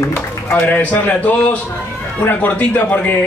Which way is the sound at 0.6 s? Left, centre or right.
Left.